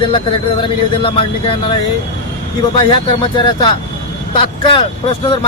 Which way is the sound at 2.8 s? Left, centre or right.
Left.